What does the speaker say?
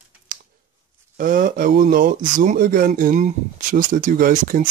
I will now zoom again in, just that you guys can